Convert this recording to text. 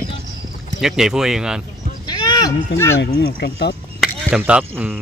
Nhất nhì Phú Yên anh. Cũng rồi, cũng trong top. Trong top.